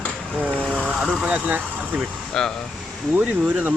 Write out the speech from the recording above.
അടൂർ പ്രകാശിനെ ഇറക്കി വിട്ടു. ഒരു വിവരം.